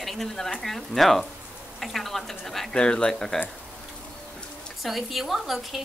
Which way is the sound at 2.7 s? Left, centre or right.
Centre.